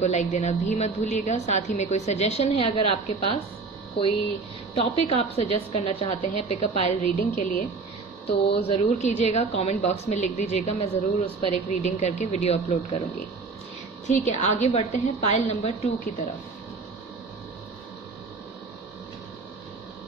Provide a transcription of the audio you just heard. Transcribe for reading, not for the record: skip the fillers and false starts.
को लाइक देना भी मत भूलिएगा। साथ ही में कोई सजेशन है अगर आपके पास, कोई टॉपिक आप सजेस्ट करना चाहते हैं पिकअप पाइल रीडिंग के लिए, तो ज़रूर कीजिएगा, कमेंट बॉक्स में लिख दीजिएगा, मैं ज़रूर उस पर एक रीडिंग करके वीडियो अपलोड करूँगी। ठीक है, आगे बढ़ते हैं पाइल नंबर 2 की तरफ।